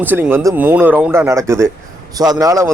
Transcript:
Counselling வந்து 3 ரவுண்டாக நடக்குது. ஸோ அதனால்.